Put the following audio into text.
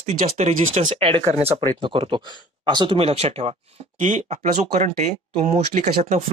जास्तीत जास्त resistance add करण्याचा प्रयत्न करतो. असं तुम्ही लक्षात ठेवा की आपला जो करंट आहे तो मोस्टली कशातनं?